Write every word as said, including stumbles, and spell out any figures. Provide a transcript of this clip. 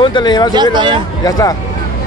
Pregúntale, va a subir también. Ya está.